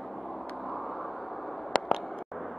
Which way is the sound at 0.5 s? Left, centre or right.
Centre.